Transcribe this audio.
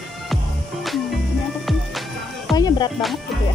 Ini apa sih? Kayaknya berat banget gitu ya.